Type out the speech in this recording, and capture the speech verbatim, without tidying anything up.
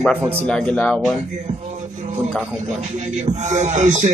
M pral fè yon ti lage la, wè, pou n ka konprann.